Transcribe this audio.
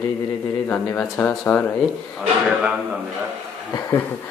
धेरै धेरै धेरै धन्यवाद छ सर है। हजुरहरूलाई पनि धन्यवाद।